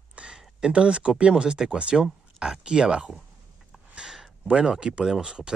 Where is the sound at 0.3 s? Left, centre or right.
Centre.